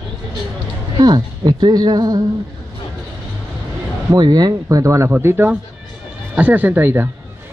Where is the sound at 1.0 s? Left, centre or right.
Right.